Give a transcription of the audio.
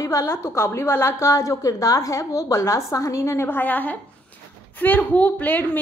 वाला, तो काबुलीवाला का जो किरदार है वो बलराज साहनी ने निभाया है। फिर who played